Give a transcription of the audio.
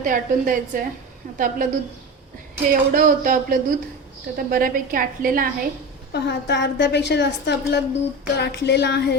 ते आटून द्यायचं आहे. आता आपलं दूध हे एवढं होतं आपलं दूध, तर आता बऱ्यापैकी आटलेलं आहे. पहा, आता अर्ध्यापेक्षा जास्त आपलं दूध तर आटलेलं आहे.